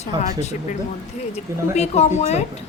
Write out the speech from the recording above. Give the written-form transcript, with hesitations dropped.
Heart শেপের মধ্যে, এই যে খুবই কম ওয়েট।